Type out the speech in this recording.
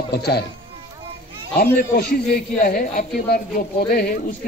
बचाए। हमने कोशिश ये किया है, अब की बार जो पौधे हैं उसके।